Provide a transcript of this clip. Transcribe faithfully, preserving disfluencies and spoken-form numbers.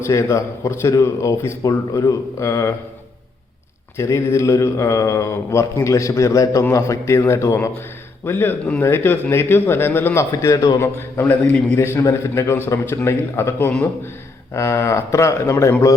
എന്താ കുറച്ചൊരു office Paul ഒരു ആ, ചെറിയ രീതിയിലുള്ളൊരു വർക്കിംഗ് റിലേഷൻഷിപ്പ് ചെറുതായിട്ടൊന്ന് അഫക്റ്റ് ചെയ്യുന്നതായിട്ട് തോന്നാം. വലിയ നെഗറ്റീവ് നെഗറ്റീവ്സ് അല്ല, എന്നാലും ഒന്ന് അഫക്റ്റ് ചെയ്തതായിട്ട് തോന്നാം. നമ്മൾ എന്തെങ്കിലും ഇമിഗ്രേഷൻ ബെനിഫിറ്റിനൊക്കെ ഒന്ന് ശ്രമിച്ചിട്ടുണ്ടെങ്കിൽ അതൊക്കെ ഒന്ന് ആ, അത്ര നമ്മുടെ എംപ്ലോയർ.